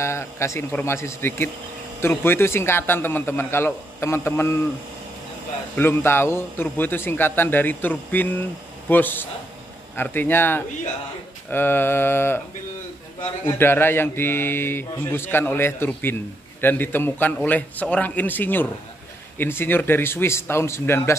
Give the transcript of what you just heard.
Kasih informasi sedikit, turbo itu singkatan teman-teman. Kalau teman-teman belum tahu, turbo itu singkatan dari turbin boost. Artinya udara yang dihembuskan oleh turbin dan ditemukan oleh seorang insinyur dari Swiss tahun 19.